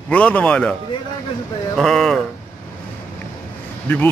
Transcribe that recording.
Buralarda mı hala? Direğin arkasında ya. Ha. Bir bul.